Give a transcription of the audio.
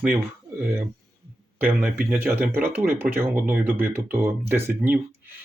Певне підняття температури протягом одної доби, тобто 10 днів.